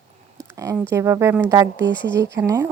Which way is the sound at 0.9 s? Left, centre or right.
Centre.